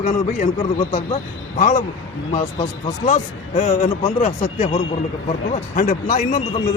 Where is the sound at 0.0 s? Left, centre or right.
Left.